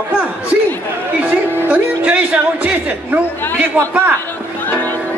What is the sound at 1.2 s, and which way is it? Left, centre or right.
Speech, right.